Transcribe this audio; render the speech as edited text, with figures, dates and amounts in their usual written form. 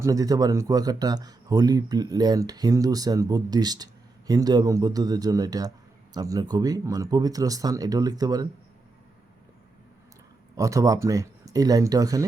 আপনি দিতে পারেন Kuakata holy land Hindus and Buddhist, Hindu এবং বৌদ্ধদের জন্য এটা আপনার খুবই মানে পবিত্র স্থান, এটাও লিখতে পারেন। অথবা আপনি এই লাইনটা এখানে।